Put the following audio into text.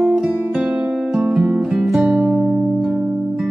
(no speech)